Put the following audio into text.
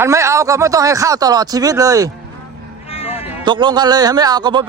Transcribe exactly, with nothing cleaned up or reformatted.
อันไม่เอาก็ไม่ต้องให้ข้าวตลอดชีวิตเลย ตกลงกันเลยถ้าไม่เอาก็ไม่